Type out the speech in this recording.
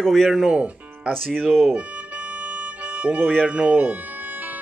Gobierno ha sido un gobierno.